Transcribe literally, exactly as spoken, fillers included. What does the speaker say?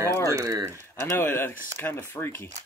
Hard. Look at there. I know it, it's kind of freaky.